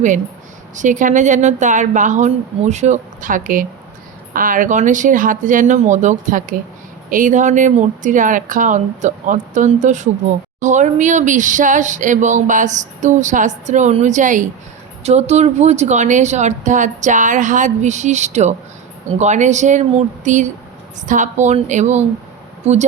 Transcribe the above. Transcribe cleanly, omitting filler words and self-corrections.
সেখানে যেন তার বাহন মূষক থাকে আর গণেশের হাতে যেন মোদক থাকে। এই ধরনের মূর্তি রাখা অত্যন্ত শুভ। ধর্মীয় বিশ্বাস এবং বাস্তুশাস্ত্র অনুযায়ী চতুর্ভুজ গণেশ অর্থাৎ চার হাত বিশিষ্ট গণেশের মূর্তির স্থাপন এবং পূজা।